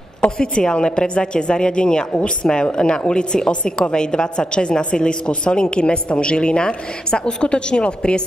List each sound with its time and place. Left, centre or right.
0.4 s a woman's voice: left
5.3 s a woman's voice: left